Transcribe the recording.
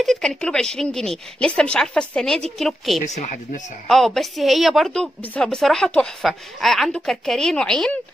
كان الكيلو ب 20 جنيه، لسه مش عارفه السنة دي الكيلو بكام. لسه ما حددناش سعر. بس هي برضو بصراحة تحفة. عنده كركديه نوعين.